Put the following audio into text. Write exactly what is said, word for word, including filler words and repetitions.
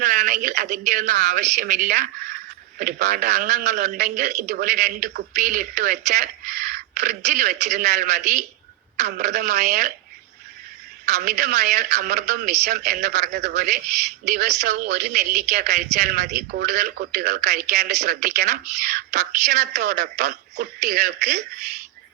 ആണെങ്കിൽ അതിൻ്റെ ഒന്നും ആവശ്യമില്ല. ഒരുപാട് അംഗങ്ങളുണ്ടെങ്കിൽ ഇതുപോലെ രണ്ട് കുപ്പിയിലിട്ട് വെച്ചാൽ ഫ്രിഡ്ജിൽ വെച്ചിരുന്നാൽ മതി. അമൃതമായാൽ അമിതമായാൽ അമൃതം വിഷം എന്ന് പറഞ്ഞതുപോലെ ദിവസവും ഒരു നെല്ലിക്ക കഴിച്ചാൽ മതി. കൂടുതൽ കുട്ടികൾ കഴിക്കാണ്ട് ശ്രദ്ധിക്കണം. ഭക്ഷണത്തോടൊപ്പം കുട്ടികൾക്ക്.